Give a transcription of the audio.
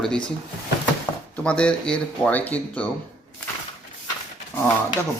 দিয়েছি তোমাদের। এর পরে কিন্তু দেখো।